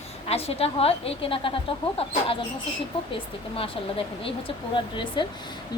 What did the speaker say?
আর সেটা হয় এই কেনাকাটাটা হোক আপনার আজাদ হস্তশিল্প পেজ থেকে। মাশাআল্লাহ, দেখেন এই হচ্ছে পুরো ড্রেসের।